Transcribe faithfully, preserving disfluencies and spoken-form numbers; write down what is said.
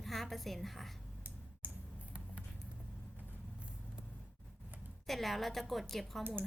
ห้าเปอร์เซ็นต์ค่ะ เสร็จแล้วเราจะกดเก็บข้อมูล